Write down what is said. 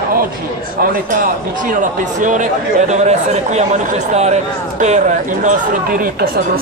Oggi a un'età vicina alla pensione e a dover essere qui a manifestare per il nostro diritto sacrosanto.